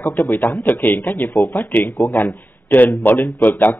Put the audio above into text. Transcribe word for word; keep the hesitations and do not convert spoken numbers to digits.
không trăm mười tám thực hiện các nhiệm vụ phát triển của ngành trên mỗi lĩnh vực đã.